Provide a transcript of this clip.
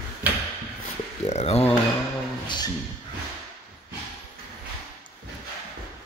Flip that on. Let's see.